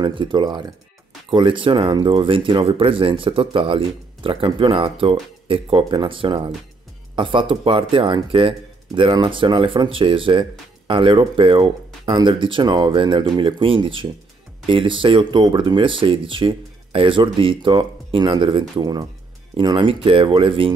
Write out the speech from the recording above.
Titolare, collezionando 29 presenze totali tra campionato e coppe nazionali. Ha fatto parte anche della nazionale francese all'Europeo Under 19 nel 2015 e il 6 ottobre 2016 ha esordito in Under 21 in un'amichevole.